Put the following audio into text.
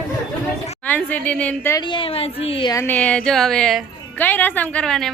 માનસી દીદી તેડી આવ્યા છીએ અને જો હવે કઈ રસમ કરવાની?